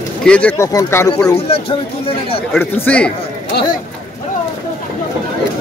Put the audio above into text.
কে যে কখন কার উপরে এটা তুলছি।